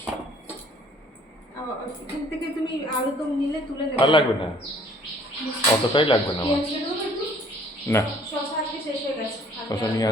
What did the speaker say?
এখান থেকে তুমি আলুদম নিলে তুলে নেবে। আর লাগবে না, অতটাই লাগবে না আমার। পেঁয়াজ কেটে দেবো একটু? না। শসা আজকে শেষ হয়ে গেছে। শসা নিয়ে।